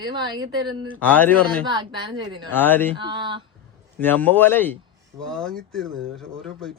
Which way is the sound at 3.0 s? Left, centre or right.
Centre.